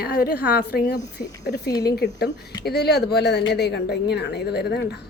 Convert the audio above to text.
ഒരു half ring ഒരു feeling കിട്ടും. ഇതിലും അതുപോലെ തന്നെ ഇതേ കണ്ടോ, ഇങ്ങനെയാണ് ഇത് വരുന്നത് കണ്ടോ.